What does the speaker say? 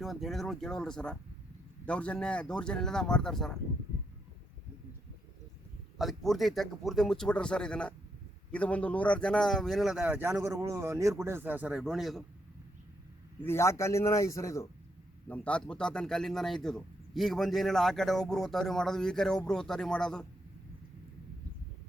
ಅಂತ ಹೇಳಿದ್ರು ಕೇಳೋಲ್ರಿ ಸರ. ದೌರ್ಜನ್ಯ ದೌರ್ಜನ್ಯ ಇಲ್ಲದ ಮಾಡ್ತಾರೆ ಸರ. ಅದಕ್ಕೆ ಪೂರ್ತಿ ತೆಗ್ಗು ಪೂರ್ತಿ ಮುಚ್ಚಿಬಿಟ್ರೆ ಸರ್ ಇದನ್ನು. ಇದು ಒಂದು ನೂರಾರು ಜನ ಏನಿಲ್ಲ ಜಾನುವಾರುಗಳು ನೀರು ಕುಡಿಯೋದು ಸರ್ ಡೋಣಿ ಇದು. ಇದು ಯಾವ ಕಾಲಿಂದನ ಐತೆ ಸರ್ ಇದು? ನಮ್ಮ ತಾತ ಮುತ್ತಾತನ ಕಾಲಿಂದನೇ ಐತಿ ಇದು. ಈಗ ಬಂದು ಏನಿಲ್ಲ, ಆ ಕಡೆ ಒಬ್ಬರು ಒತ್ತಾರಿ ಮಾಡೋದು, ಈ ಕಡೆ ಒಬ್ಬರು ಒತ್ತಾರಿ ಮಾಡೋದು.